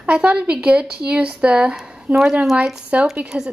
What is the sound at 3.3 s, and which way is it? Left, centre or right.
Speech, right.